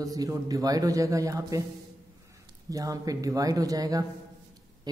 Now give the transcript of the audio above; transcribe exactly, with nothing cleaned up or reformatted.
Zero divide हो जाएगा, यहाँ पे यहाँ पे डिवाइड हो जाएगा।